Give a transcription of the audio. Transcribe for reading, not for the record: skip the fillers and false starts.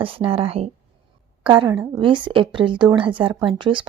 असणार आहे, कारण 20 एप्रिल 2025.